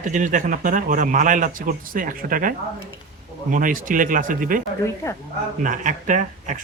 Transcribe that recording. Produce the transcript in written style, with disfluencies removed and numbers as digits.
একটা জিনিস দেখেন আপনারা, ওরা মালাই লাচ্ছি করতেছে 100 টাকায়, মনে হয় স্টিলের গ্লাসে দিবে। দুইটা? না, একটা 100।